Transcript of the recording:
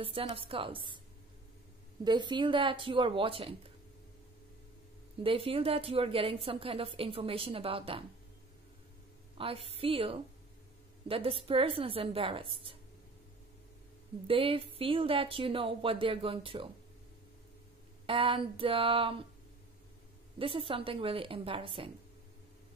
Ten of Skulls. They feel that you are watching. They feel that you are getting some kind of information about them. I feel that this person is embarrassed. They feel that you know what they're going through. And this is something really embarrassing.